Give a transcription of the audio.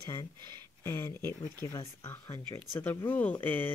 10, and it would give us 100. So the rule is